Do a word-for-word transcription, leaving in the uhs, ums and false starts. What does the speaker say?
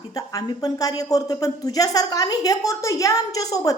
तिथं आम्ही पण कार्य करतोय, पण तुझ्यासारखं आम्ही हे करतोय, या आमच्यासोबत.